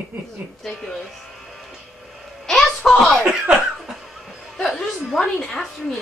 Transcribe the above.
This is ridiculous. Asshole! They're just running after me.